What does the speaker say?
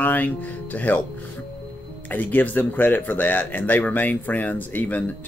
Trying to help. And he gives them credit for that, and they remain friends even